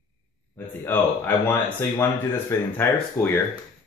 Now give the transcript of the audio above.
Let's see. Oh, so you want to do this for the entire school year.